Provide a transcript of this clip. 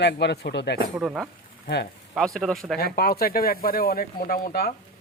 একবারে ছোট দেখা। ছোট না? হ্যাঁ। পাউসেটা দর্শক দেখেন। হ্যাঁ, পাও চাইটাও একবারে অনেক মোটা মোটা।